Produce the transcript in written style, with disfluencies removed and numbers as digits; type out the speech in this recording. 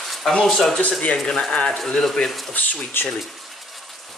I'm also just at the end going to add a little bit of sweet chili.